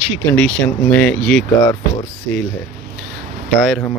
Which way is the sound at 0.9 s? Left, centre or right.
Centre.